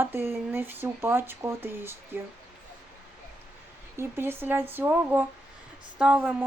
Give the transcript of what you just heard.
Не всю пачку, а трішки. І після цього ставимо.